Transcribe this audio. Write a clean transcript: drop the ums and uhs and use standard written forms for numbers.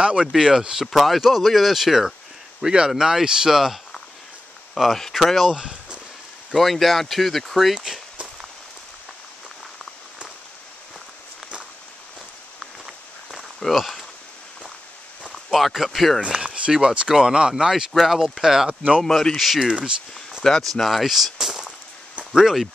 That would be a surprise. Oh, look at this here. We got a nice trail going down to the creek. We'll walk up here and see what's going on. Nice gravel path, no muddy shoes. That's nice. Really